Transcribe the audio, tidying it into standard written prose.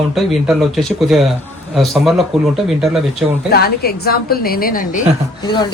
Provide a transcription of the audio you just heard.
ఉంటాయి. వింటర్ లో వచ్చేసి కొద్దిగా సమ్మర్ లో కూల్ ఉంటాయి, వింటర్ లో వెచ్చగా ఉంటాయి. దానికి ఎగ్జాంపుల్ నేనేనండి. ఇదిగోండి.